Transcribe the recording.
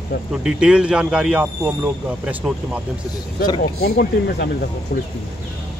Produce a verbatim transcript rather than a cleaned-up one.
तो डिटेल्ड जानकारी आपको हम लोग प्रेस नोट के माध्यम से दे देंगे। सर, कौन कौन टीम में शामिल था sir, police team में?